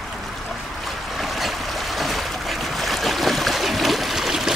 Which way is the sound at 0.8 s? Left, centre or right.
Centre.